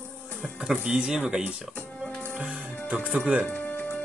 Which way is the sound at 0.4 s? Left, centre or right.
Centre.